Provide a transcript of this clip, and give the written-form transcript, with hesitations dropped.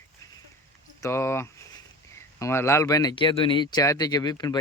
તો અમારા લાલભાઈને કીધું ની ઈચ્છા હતી કે બિપિનભાઈ.